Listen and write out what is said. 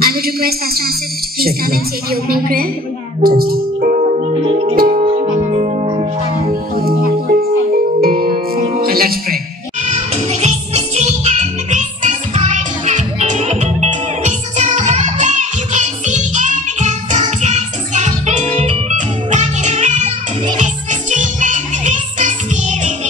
I would request Pastor Asif to please come and say the opening prayer. And let's pray. The Christmas tree at the Christmas party. Mistletoe hung where you can see every couple tries to stop. Rocking around the Christmas tree, let the Christmas spirit.